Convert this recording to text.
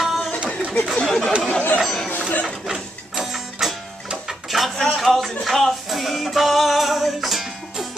Conference calls and coffee bars.